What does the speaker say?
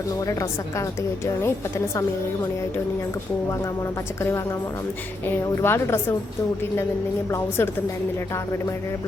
കൂടെ ഡ്രസ്സൊക്കെ അകത്ത് കയറ്റുകയാണ്. ഇപ്പം തന്നെ സമയം 7 മണിയായിട്ട് ഇനി ഞങ്ങൾക്ക് പൂ വാങ്ങാൻ പോകണം, പച്ചക്കറി വാങ്ങാൻ പോകണം. ഒരുപാട് ഡ്രസ്സ് എടുത്ത് കൂട്ടിയിട്ടുണ്ടെന്നുണ്ടെങ്കിൽ ബ്ലൗസ് എടുത്തിട്ടുണ്ടായിരുന്നില്ല കേട്ടോ. റെഡിമെയ്ഡ്.